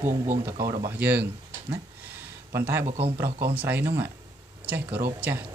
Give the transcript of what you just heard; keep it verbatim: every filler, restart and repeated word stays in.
វងវងតកោរបស់យើងណា។ ប៉ុន្តែបើកូនប្រុសកូនស្រីនោះចេះគោរពចាស់។